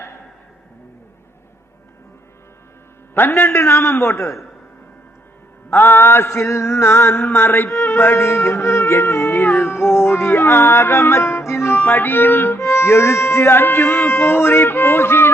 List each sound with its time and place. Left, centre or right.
3.2 s a man's voice: left
5.7 s speech: left
9.3 s music: left
12.5 s speech: left